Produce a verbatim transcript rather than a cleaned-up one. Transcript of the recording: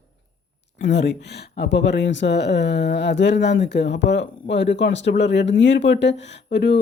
എന്ന് പറയും. അപ്പോൾ പറയും, സാർ, അതുവരെ ഞാൻ നിൽക്കുക. അപ്പോൾ ഒരു കോൺസ്റ്റബിൾ അറിയാം, നീ ഒരു പോയിട്ട് ഒരു.